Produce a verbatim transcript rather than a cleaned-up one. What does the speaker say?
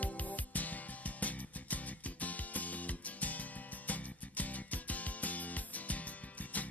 (no speech)